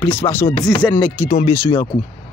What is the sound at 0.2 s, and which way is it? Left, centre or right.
Speech, centre.